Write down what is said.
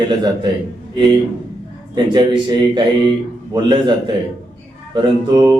केलं जात आहे की त्यांच्याविषयी काही बोललं जात आहे, परंतु.